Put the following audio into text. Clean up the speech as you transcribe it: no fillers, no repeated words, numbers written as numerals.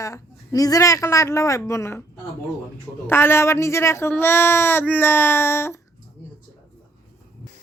নিজেরা একা লাডলা ভাববো না। না না, বড়, আমি ছোট। তাহলে আবার নিজেরা একা লাডলা। আমি হচ্ছে লাডলা।